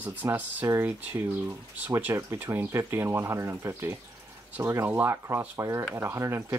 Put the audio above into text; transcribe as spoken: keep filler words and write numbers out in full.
It's necessary to switch it between fifty and one hundred fifty. So we're gonna lock crossfire at a hundred fifty.